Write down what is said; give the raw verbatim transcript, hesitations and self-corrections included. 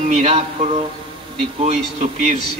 Miracolo di cui stupirsi.